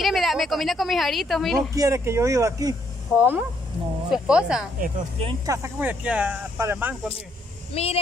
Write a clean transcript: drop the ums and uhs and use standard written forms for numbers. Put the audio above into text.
Mire, me combina con mis aritos, mire. No quiere que yo viva aquí. ¿Cómo? No. ¿Su esposa? Estos tienen casa como de aquí a Palamanco, mire. Mire.